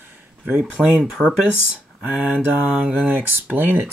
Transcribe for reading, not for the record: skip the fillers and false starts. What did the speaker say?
Very plain purpose, and I'm going to explain it.